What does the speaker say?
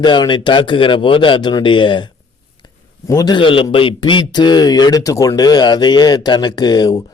அவனை தாக்குகிற போது அதனுடைய முதுகெலும்பை பீத்து எடுத்துக்கொண்டு அதையே தனக்கு